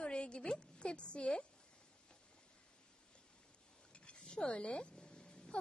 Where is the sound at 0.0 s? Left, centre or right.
Left.